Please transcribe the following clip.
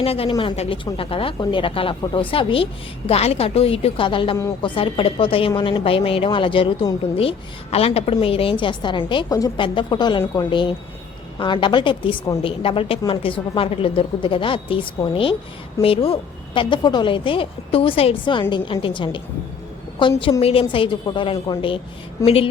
అయినా కానీ మనం తగిలించుకుంటాం కదా కొన్ని రకాల ఫొటోస్, అవి గాలికి అటు ఇటు కదలడము, ఒక్కోసారి పడిపోతాయేమోనని భయం వేయడం అలా జరుగుతూ ఉంటుంది. అలాంటప్పుడు మీరు ఏం చేస్తారంటే కొంచెం పెద్ద ఫోటోలు అనుకోండి, డబల్ టేప్ తీసుకోండి. డబల్ టేప్ మనకి సూపర్ మార్కెట్లో దొరుకుద్ది కదా, అది తీసుకొని మీరు పెద్ద ఫోటోలు అయితే 2 సైడ్స్ అంటించండి. కొంచెం మీడియం సైజు ఫోటోలు అనుకోండి మిడిల్లో.